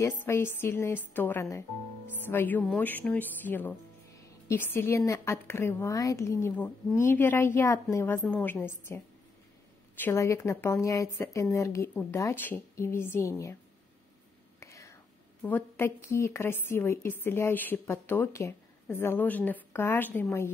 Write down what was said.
Свои сильные стороны, свою мощную силу, и Вселенная открывает для него невероятные возможности. Человек наполняется энергией удачи и везения. Вот такие красивые исцеляющие потоки заложены в каждой моей.